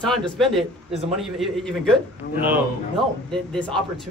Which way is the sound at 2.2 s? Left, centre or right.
Left.